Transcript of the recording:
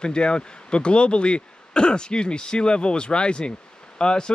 and down, but globally, excuse me, sea level was rising. So